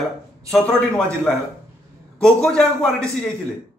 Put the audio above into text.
ହେଲା, 17ଟି ନୂଆ ଜିଲ୍ଲା ହେଲା। କୋଉ କୋଉ ଜାଗାକୁ ଆରଡିସି ଯାଇଥିଲେ?